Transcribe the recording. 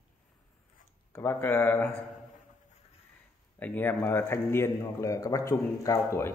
Các bác anh em thanh niên hoặc là các bác trung cao tuổi.